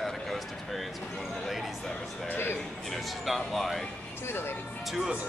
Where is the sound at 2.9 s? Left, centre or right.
Centre.